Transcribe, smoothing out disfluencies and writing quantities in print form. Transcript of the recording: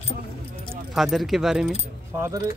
Father के बारे में? फादर।